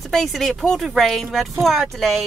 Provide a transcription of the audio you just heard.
So basically it poured with rain, we had 4-hour delay.